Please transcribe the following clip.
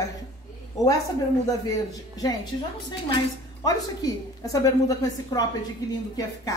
Ou essa bermuda verde. Gente, já não sei mais. Olha isso aqui. Essa bermuda com esse cropped, que lindo que ia ficar.